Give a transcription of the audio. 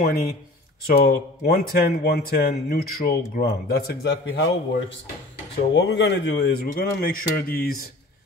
20. So 110, 110, neutral, ground. That's exactly how it works. So what we're gonna do is we're gonna make sure these